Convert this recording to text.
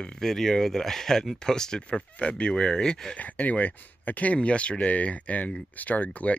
Video that I hadn't posted for February. Anyway, I came yesterday and started